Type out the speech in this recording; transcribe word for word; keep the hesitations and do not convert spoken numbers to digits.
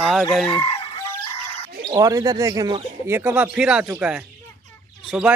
आ गए हैं। और इधर देखें, ये कौवा फिर आ चुका है सुबह।